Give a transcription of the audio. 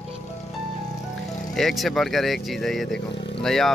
एक से बढ़कर एक चीज़ है। ये देखो नया।